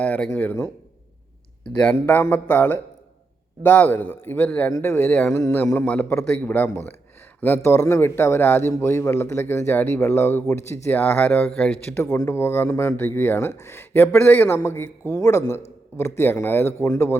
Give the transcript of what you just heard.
ഇറങ്ങി വരുന്നു. രണ്ടാമത്തെ ആൾ ഇതാ വരുന്നു. ഇവർ രണ്ടുപേരെയാണ് ഇന്ന് നമ്മൾ മലപ്പുറത്തേക്ക് വിടാൻ പോകുന്നത്. എന്നാൽ തുറന്ന് വിട്ട് അവരാദ്യം പോയി വെള്ളത്തിലൊക്കെ ഒന്ന് ചാടി വെള്ളമൊക്കെ കുടിച്ചിട്ട് ആഹാരമൊക്കെ കഴിച്ചിട്ട് കൊണ്ടുപോകാമെന്ന് പറഞ്ഞിട്ടിരിക്കുകയാണ്. എപ്പോഴത്തേക്കും നമുക്ക് ഈ കൂടൊന്ന് വൃത്തിയാക്കണം. അതായത് കൊണ്ടുപോകുന്ന.